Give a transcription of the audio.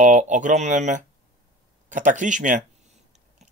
O ogromnym kataklizmie.